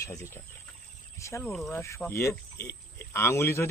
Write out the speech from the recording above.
সাইজের কাঁকড়া। বিশাল বড় আর শক্ত। আঙুলি যদি।